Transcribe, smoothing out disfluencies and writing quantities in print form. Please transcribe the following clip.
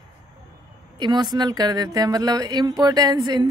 Emotional कर देते हैं, मतलब इम्पोर्टेंस इन।